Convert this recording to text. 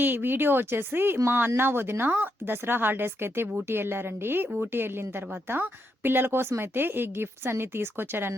ఈ వీడియో వచ్చేసి మా అన్న వదిన దసరా హాలిడేస్కి అయితే ఊటీ వెళ్ళారండి. ఊటీ వెళ్ళిన తర్వాత పిల్లల కోసం అయితే ఈ గిఫ్ట్స్ అన్ని తీసుకొచ్చారన్నమాట.